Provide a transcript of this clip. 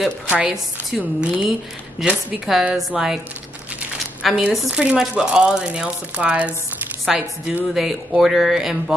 Good price to me, just because, like, I mean, this is pretty much what all the nail supplies sites do. They order in bulk.